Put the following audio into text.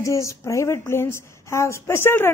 Private planes have special.